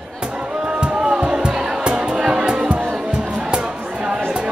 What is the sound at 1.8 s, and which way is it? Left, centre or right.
Music, right.